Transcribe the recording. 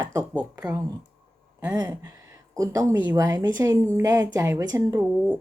ตกบกพร่อง คุณต้องมีไว้ไม่ใช่แน่ใจว่าฉันรู้